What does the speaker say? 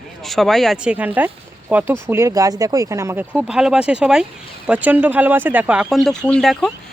সবাই আছে এখানটায়। কত ফুলের গাছ দেখো, এখানে আমাকে খুব ভালোবাসে সবাই, প্রচণ্ড ভালোবাসে। দেখো আকন্দ ফুল দেখো।